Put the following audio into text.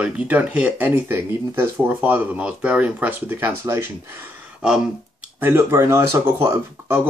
You don't hear anything, even if there's 4 or 5 of them. I was very impressed with the cancellation. They look very nice. I've got